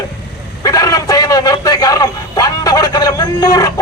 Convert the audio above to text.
വിതരണം ചെയ്യുന്നത് നിർത്തി. കാരണം ഫണ്ട് കൊടുക്കുന്നതിൽ 300.